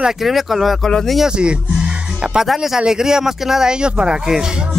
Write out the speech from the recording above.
Increíble con los niños y para darles alegría más que nada a ellos para que.